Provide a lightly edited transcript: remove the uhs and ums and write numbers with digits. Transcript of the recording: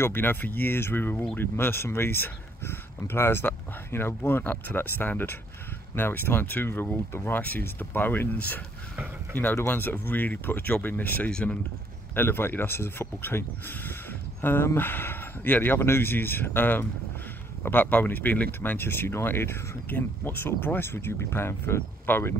Job, you know, for years we rewarded mercenaries and players that, you know, weren't up to that standard. Now it's time to reward the Rices, the Bowens, you know, the ones that have really put a job in this season and elevated us as a football team. Yeah, the other news is about Bowen. He's being linked to Manchester United. Again, what sort of price would you be paying for Bowen?